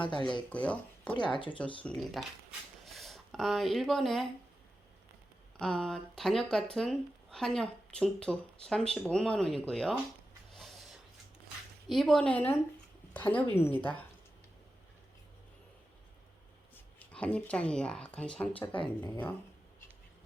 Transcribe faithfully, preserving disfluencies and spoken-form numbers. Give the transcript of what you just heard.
달려 있고요. 뿌리 아주 좋습니다. 아, 일 번에 아, 단엽 같은 환엽 중투 삼십오만 원이고요. 이 번에는 단엽입니다. 한 입장에 약간 상처가 있네요.